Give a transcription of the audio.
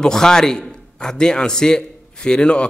Bukhaari haddii aan sii fiirino oo.